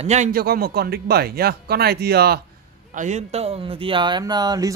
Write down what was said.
Nhanh cho con một con X7 nhá. Con này thì hiện tượng thì em lý.